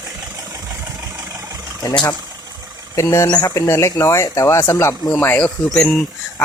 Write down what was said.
เห็นไหมครับ เป็นเนินนะครับ เป็นเนินเล็กน้อย แต่ว่าสำหรับมือใหม่ก็คือเป็น